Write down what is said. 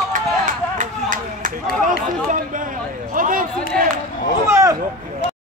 Adamsın sen be! Adamsın be!